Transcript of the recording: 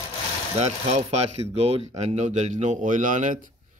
That's how fast it goes, and no, there is no oil on it.